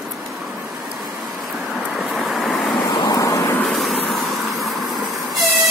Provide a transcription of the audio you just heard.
(no speech)